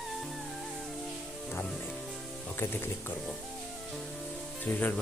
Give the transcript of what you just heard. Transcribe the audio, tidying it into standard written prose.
Thumbnail ওকেতে click করব। Three dot.